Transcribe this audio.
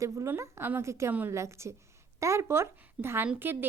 ভুলো না আমাকে কেমন লাগছে। তারপর ধান ক্ষেত।